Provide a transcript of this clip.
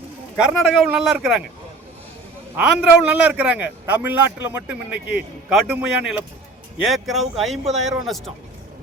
கர்நாடகாவில் நல்லா இருக்கிறாங்க, ஆந்திராவில் நல்லா இருக்கிறாங்க, தமிழ்நாட்டில் மட்டும் இன்னைக்கு கடுமையான இழப்பு. ஏக்கராவுக்கு 50,000 ரூபாய் நஷ்டம்.